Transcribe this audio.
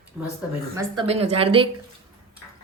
મસ્ત બન્યું. મસ્ત બન્યું છે. હાર્દિક?